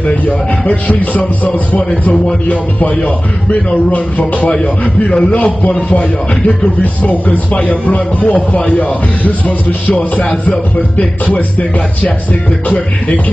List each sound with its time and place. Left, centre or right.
0.7 s speech: left
5.6 s speech: left
12.6 s speech: left